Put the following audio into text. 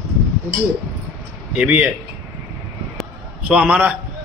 ये भी है। सो हमारा।